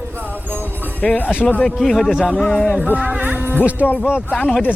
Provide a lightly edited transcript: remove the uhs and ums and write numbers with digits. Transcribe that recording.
এই আসলে কি হইতেছে আমি বুঝতে অল্প টান হইতেছে।